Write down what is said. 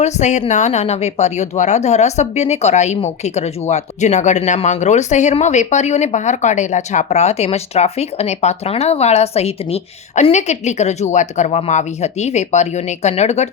શહેરના નાના વેપારીઓ દ્વારા ધારાસભ્યને કરાઈ મૌખિક રજૂઆત. જૂનાગઢના માંગરોળ શહેરમાં વેપારીઓને બહાર કાઢેલા છાપરા તેમજ ટ્રાફિક અને પાથરાણાવાળા સહિતની અન્ય કેટલીક રજૂઆત કરવામાં આવી હતી. વેપારીઓને કનડગત.